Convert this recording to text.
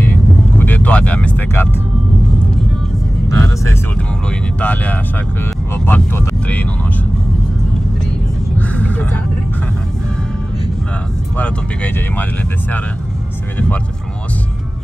Cu de toate amestecat. Dar ăsta este ultimul vlog în Italia, așa că vă bag tot 3 în 1 așa. Da, vă arăt un pic aici imaginile de seară, se vede foarte frumos.